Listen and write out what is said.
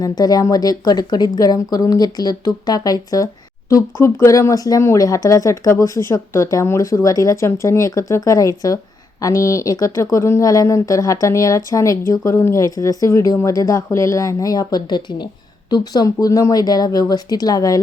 नंतर यामध्ये कडकडीत गरम करून घेतलेलं तूप टाकायचं. तूप खूप गरम असल्यामुळे हाताला चटका बसू शकतो, त्यामुळे सुरुवातीला चमच्याने एकत्र करायचं आणि एकत्र करून झाल्यानंतर हाताने याला छान एकजीव करून घ्यायचं, जसे व्हिडिओमध्ये दाखवलेलं आहे ना या पद्धतीने. तूप संपूर्ण मैद्याला व्यवस्थित लागायला.